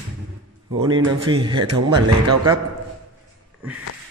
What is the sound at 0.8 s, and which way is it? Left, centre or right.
Speech, centre.